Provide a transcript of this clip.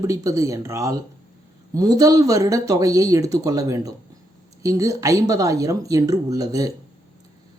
கண்டுபிடிப்பது என்றால் முதல் வருட தொகையை எடுத்துக்கொள்ள வேண்டும். இங்கு 50,000 என்று உள்ளது.